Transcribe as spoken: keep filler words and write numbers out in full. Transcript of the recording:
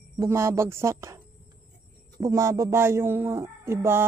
Bumabagsak. Bumababa yung iba.